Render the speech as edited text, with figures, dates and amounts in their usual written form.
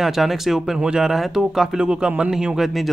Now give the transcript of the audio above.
अचानक से ओपन हो जा रहा है तो काफ़ी लोगों का मन नहीं होगा इतनी।